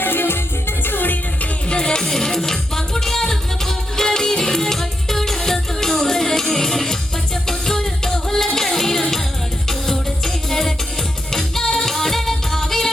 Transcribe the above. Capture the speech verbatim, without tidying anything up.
പച്ച പൊന്നൊരു തോല കണ്ടിരുന്നാണ് കൂടെ ചേരഴക്.